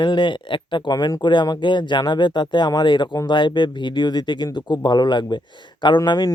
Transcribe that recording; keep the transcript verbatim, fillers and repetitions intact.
একটা কমেন্ট করে আমাকে জানাবে, তাতে আমার এরকম টাইপের ভিডিও দিতে কিন্তু খুব ভালো লাগবে। কারণ আমি।